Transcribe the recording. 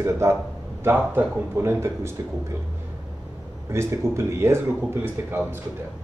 Data komponenta koju ste kupili. Vi ste kupili jezgro, kupili ste kalorijsko telo.